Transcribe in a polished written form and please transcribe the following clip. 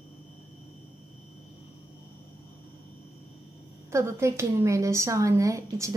Tadı tek kelimeyle şahane, içi de